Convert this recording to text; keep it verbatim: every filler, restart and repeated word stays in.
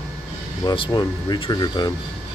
Last one, retrigger time.